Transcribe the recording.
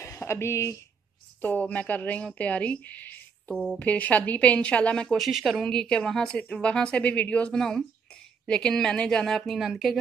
अभी तो मैं कर रही हूँ तैयारी, तो फिर शादी पे इंशाल्लाह मैं कोशिश करूँगी कि वहाँ से भी वीडियोस बनाऊँ, लेकिन मैंने जाना अपनी नंद के घर।